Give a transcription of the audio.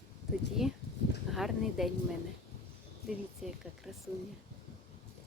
Тоді гарний день в мене. Дивіться, яка красуня.